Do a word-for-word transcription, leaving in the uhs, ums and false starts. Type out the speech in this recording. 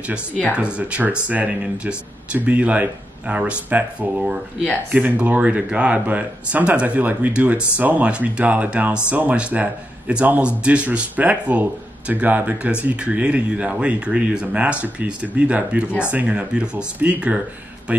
Yeah. Just because it's a church setting and just to be like uh, respectful or Yes. giving glory to God. But sometimes I feel like we do it so much, we dial it down so much that it's almost disrespectful to God because He created you that way. He created you as a masterpiece to be that beautiful Yeah. singer, that beautiful speaker. But